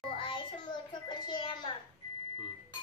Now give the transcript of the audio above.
Bố ấy xong rồi cho con xem mà. Ừ.